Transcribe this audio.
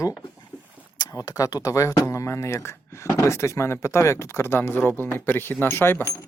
Отака тут виготовлена в мене, як колись хтось мене питав, як тут кардан зроблений, перехідна шайба.